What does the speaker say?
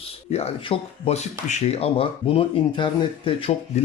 Yani çok basit bir şey ama bunu internette çok dile